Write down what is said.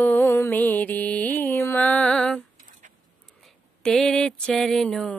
मेरी माँ, तेरे चरणों।